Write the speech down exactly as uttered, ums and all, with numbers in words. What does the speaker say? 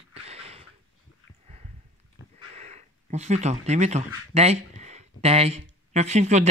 Mów mi to, dej mi to. Dej, dej. Jak to.